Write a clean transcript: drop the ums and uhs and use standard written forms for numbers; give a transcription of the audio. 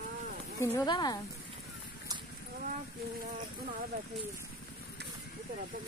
তিন্নো দা না?